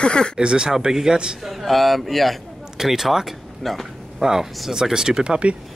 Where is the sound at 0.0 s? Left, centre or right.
Left.